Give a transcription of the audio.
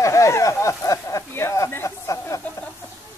Yep, that's.